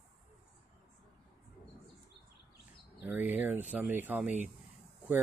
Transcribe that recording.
Are you hearing somebody call me queer?